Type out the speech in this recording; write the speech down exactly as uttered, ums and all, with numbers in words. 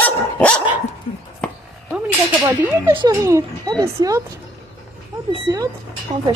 Vamos brincar com a bolinha, cachorrinho? Olha esse outro. Olha esse outro. Vamos fechar.